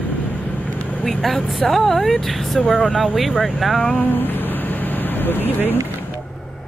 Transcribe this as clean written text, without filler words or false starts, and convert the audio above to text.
We outside, so we're on our way right now. We're leaving.